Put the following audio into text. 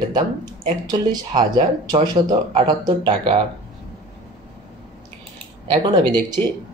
দাম 41,678 টাকা। এখন আমি দেখছি।